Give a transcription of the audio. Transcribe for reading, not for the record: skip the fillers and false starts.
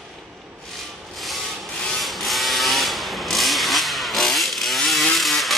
(no speech)